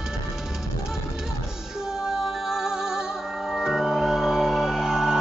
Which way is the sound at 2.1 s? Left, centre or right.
Centre.